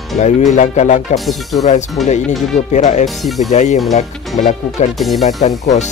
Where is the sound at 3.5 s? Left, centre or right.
Left.